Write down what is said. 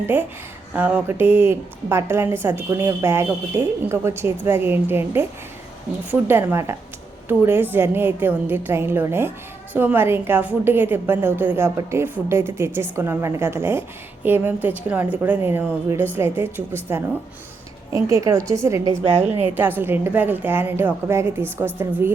అంటే ఒకటి బట్టలన్నీ సర్దుకునే బ్యాగ్ ఒకటి, ఇంకొక చేతి బ్యాగ్ ఏంటి అంటే ఫుడ్ అనమాట. 2 డేస్ జర్నీ అయితే ఉంది ట్రైన్లోనే. సో మరి ఇంకా ఫుడ్కి అయితే ఇబ్బంది అవుతుంది కాబట్టి ఫుడ్ అయితే తెచ్చేసుకున్నాం వెనకతలే. ఏమేమి తెచ్చుకున్నాం అనేది కూడా నేను వీడియోస్లో అయితే చూపిస్తాను. ఇంకా ఇక్కడ వచ్చేసి 2 బ్యాగులు నేనైతే అసలు 2 బ్యాగులు తేనండి, ఒక బ్యాగే తీసుకొస్తాను.